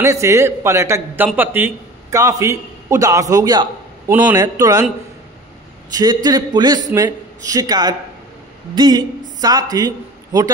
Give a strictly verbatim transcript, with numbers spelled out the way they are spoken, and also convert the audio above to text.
से पर्यटक दंपति काफी उदास हो गया। उन्होंने तुरंत क्षेत्रीय पुलिस में शिकायत दी, साथ ही होटल।